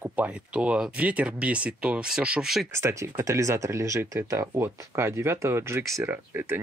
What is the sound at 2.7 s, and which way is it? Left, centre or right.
Speech, right.